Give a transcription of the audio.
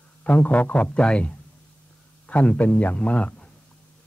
ทั้งขอขอบใจ ท่านเป็นอย่างมาก